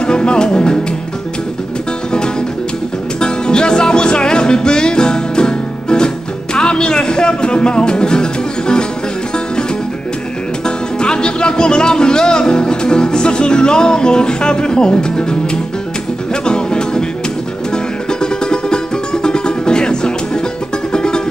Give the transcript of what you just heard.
Of my own. Yes, I wish I had me, baby. I'm in a heaven of my own. I give that woman I'm loving such a long old happy home. Heaven on earth, baby. Yes, I wish.